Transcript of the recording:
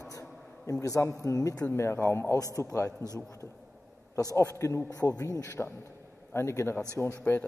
Im gesamten Mittelmeerraum auszubreiten suchte, das oft genug vor Wien stand, eine Generation später.